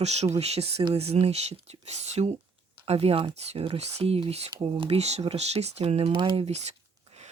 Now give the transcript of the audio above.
Прошу вищі сили знищити всю авіацію Росії військову. Більше в рашистів немає військ.